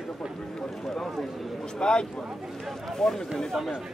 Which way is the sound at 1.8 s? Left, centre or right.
Left.